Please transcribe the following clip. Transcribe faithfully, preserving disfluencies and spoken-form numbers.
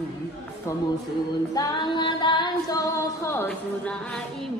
Komusun tangadan so khosuna.